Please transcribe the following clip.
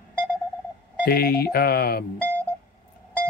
A